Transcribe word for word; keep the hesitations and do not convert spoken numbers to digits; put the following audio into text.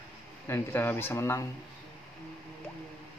Dan kita bisa menang.